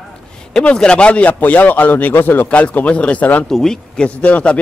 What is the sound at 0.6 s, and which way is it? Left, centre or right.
A man's voice, centre.